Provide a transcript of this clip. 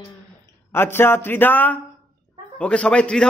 আচ্ছা ত্রিধা, ওকে সবাই ত্রিধা।